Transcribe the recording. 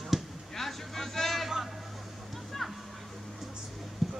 Jasiu wyżej!